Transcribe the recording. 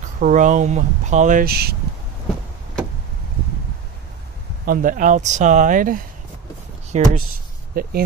Chrome polish on the outside. Here's the